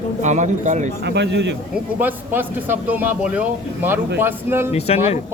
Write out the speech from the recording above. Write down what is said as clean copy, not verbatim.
આમાંથી ઉતાર લઈશ. આ બાજુ જોજો. હું ખૂબ જ સ્પષ્ટ શબ્દોમાં બોલ્યો, મારું પર્સનલ નિશાનભાઈ.